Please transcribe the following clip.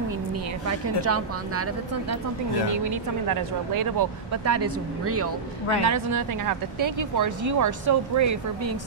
We need, if I can jump on that, if it's that's something we need something that is relatable, but that is real. Right. And that is another thing I have to thank you for, is you are so brave for being